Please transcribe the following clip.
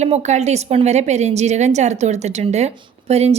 3/4 teaspoon വരെ പെരിഞ്ജീരകം ചേർത്ത് കൊടുത്തിട്ടുണ്ട്.